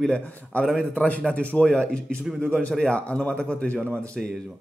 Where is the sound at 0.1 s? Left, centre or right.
Left.